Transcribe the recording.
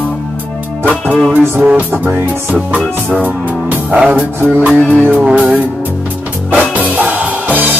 Temper is what makes a person. Habit will lead you away.